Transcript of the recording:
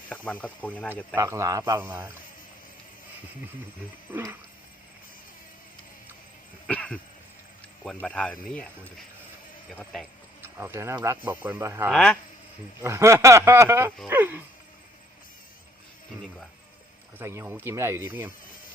สักวันก็คงจะน่าจะแตก ปากหนาปากหนา กวนบาทาแบบนี้อ่ะมันจะเดี๋ยวก็แตก ออกจะน่ารักบอกกวนบาทา ฮะ กินดีกว่า ใส่อย่างนี้ผมก็กินไม่ได้อยู่ดีพี่เอ็ม